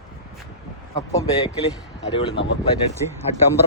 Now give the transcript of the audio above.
അപ്പം ബേക്കിൽ അടിപൊളി നമ്പർ പ്ലേറ്റ് അടിച്ച് ആ ടെമ്പർ.